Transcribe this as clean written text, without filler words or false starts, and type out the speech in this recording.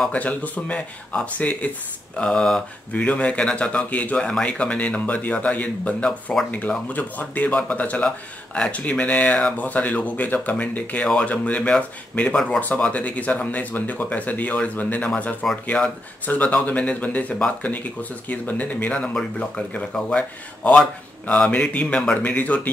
आपका चैनल। दोस्तों मैं आपसे इस वीडियो में कहना चाहता हूं कि ये जो MI का मैंने नंबर दिया था ये बंदा फ्रॉड निकला। मुझे बहुत देर बाद पता चला। एक्चुअली मैंने बहुत सारे लोगों के जब कमेंट देखे और जब मेरे पास व्हाट्सअप आते थे कि सर हमने इस बंदे को पैसे दिए और इस बंदे ने हमारे साथ फ्रॉड किया। सच बताऊं तो मैंने इस बंदे से बात करने की कोशिश की, इस बंदे ने मेरा नंबर भी ब्लॉक करके रखा हुआ है और मेरी टीम मेंबर, मेरी जो टीम